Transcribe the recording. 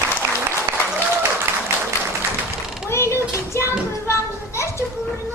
Мої любі, дякую вам за те, що повернулися.